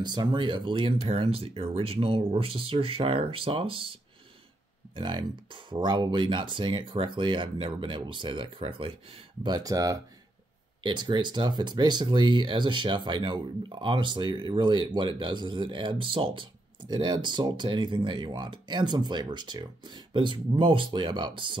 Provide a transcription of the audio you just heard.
Summary of Lea & Perrins, the original Worcestershire sauce. And I'm probably not saying it correctly. I've never been able to say that correctly. But it's great stuff. It's basically, as a chef, I know, honestly, really what it does is it adds salt. It adds salt to anything that you want, and some flavors too. But it's mostly about salt.